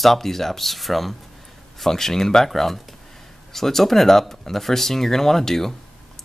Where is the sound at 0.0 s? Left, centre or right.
Centre.